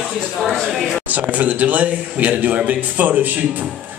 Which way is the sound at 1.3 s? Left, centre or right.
Right.